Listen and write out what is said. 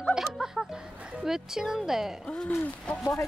왜 튀는데? 뭐 할?